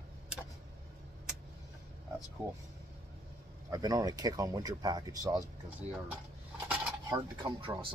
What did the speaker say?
That's cool. I've been on a kick on winter package saws because they are hard to come across.